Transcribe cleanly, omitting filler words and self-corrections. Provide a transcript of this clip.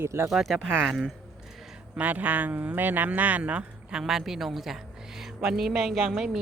แล้วก็จะผ่าน มาทางแม่น้ำน่านเนาะทางบ้านพี่นงจ้ะ วันนี้แม่งยังไม่มี